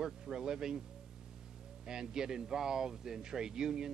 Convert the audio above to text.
Work for a living and get involved in trade unions.